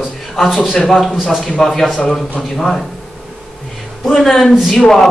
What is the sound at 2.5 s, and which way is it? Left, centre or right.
Speech, centre.